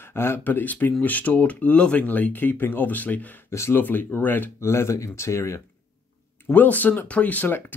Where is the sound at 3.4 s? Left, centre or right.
Left.